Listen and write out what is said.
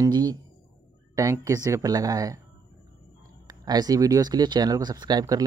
Tank किस जगह पर लगा है। ऐसी वीडियोस के लिए चैनल को सब्सक्राइब कर लें।